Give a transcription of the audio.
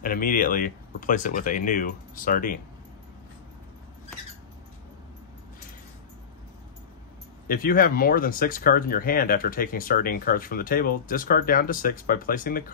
And immediately replace it with a new sardine. If you have more than 6 cards in your hand after taking sardine cards from the table, discard down to 6 by placing the